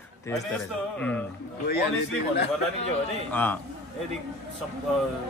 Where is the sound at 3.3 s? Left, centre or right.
Centre.